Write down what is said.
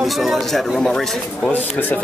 So I just had to run my race. What was the specific